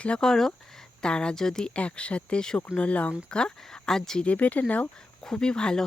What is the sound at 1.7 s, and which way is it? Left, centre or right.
Speech, left.